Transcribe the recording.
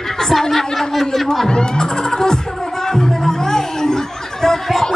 Sana ay langoyin mo ako. Gusto mo ba ang lumangoy? Perfect.